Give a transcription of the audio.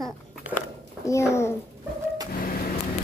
You.